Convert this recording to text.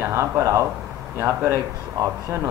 यहाँ पर आओ, यहाँ पर एक ऑप्शन।